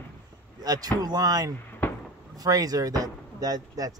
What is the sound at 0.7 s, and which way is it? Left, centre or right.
Speech, right.